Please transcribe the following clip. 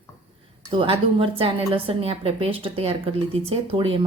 તો આદુ મરચાં અને લસણની આપણે પેસ્ટ તૈયાર કરી લીધી છે. થોડી એમાં.